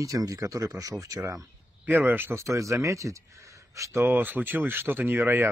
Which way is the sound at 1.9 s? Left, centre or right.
Right.